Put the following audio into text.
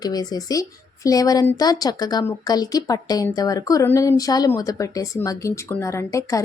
వేసేసి ఫ్లేవర్ అంతా చక్కగా ముక్కలకి పట్టేంత వరకు 2 నిమిషాలు మూత పెట్టేసి మగ్గించుకున్నారంటే కర్రీ.